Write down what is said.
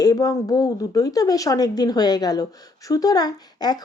এবং বউ দুটোই তো বেশ অনেক দিন হয়ে গেল, সুতরাং এখন।